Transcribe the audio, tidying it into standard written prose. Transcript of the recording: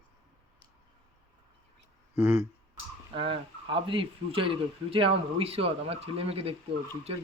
হুম। হ্যাঁ, ভাবছি ফিউচারে যেতে, ফিউচারে আমার ভবিষ্যৎ, আমার ছেলে মেয়েকে দেখতে হবে ফিউচার।